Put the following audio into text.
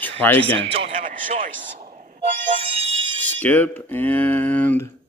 Try again. Don't have a choice. Skip and...